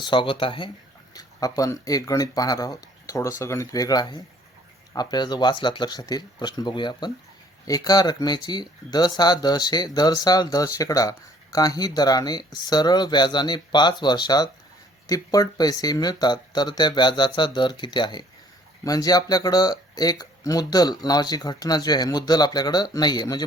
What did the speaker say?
स्वागत आहे. आपण एक गणित पाहणार आहोत. थोडंसं गणित वेगळं आहे. आपल्याला जर वाचलात लक्षात येईल. प्रश्न बघूया आपण. एका रकमेची दसा दशे दरसाल दर शेकडा काही दराने सरळ व्याजाने 5 वर्षात तिप्पट पैसे मिळतात, तर त्या व्याजाचा दर किती आहे? म्हणजे आपल्याकडं एक मुद्दल नावाची घटना जी आहे, मुद्दल आपल्याकडं नाही आहे, म्हणजे.